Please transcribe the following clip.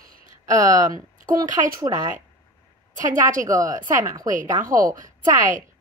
公开出来参加这个赛马会，然后在。